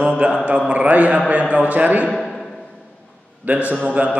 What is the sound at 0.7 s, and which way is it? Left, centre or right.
A man's voice, right.